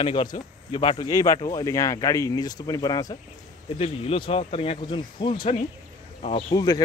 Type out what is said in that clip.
जाने गर्थ्यो। यो बाटो यही बाटो हो। अहिले यहाँ गाडी हिँड्ने जस्तो पनि बनाएको छ। यद्यपि हिलो छ, तर यहाँको जुन फुल छ नि, फुल देखेर।